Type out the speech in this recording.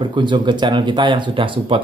Berkunjung ke channel kita, yang sudah support.